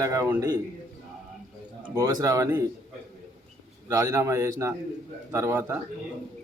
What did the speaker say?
ఉండి బోగస్రావు అని రాజీనామా చేసిన తర్వాత.